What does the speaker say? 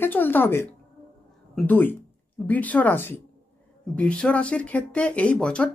চলতে হবে। 2. বৃষ রাশি। বৃষ রাশির ক্ষেত্রে এই বছর।